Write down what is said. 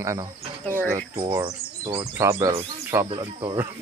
Ano, Tour. Sa tour, travel and tour.